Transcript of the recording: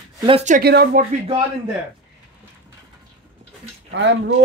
Let's check it out what we got in there. I am